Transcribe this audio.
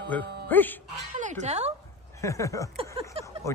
Well, whish! Hello, Del. Oh,